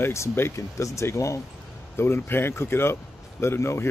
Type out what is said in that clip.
Eggs, some bacon. Doesn't take long. Throw it in a pan, cook it up. Let her know here.